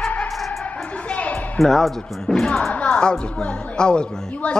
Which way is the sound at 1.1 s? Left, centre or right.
Left.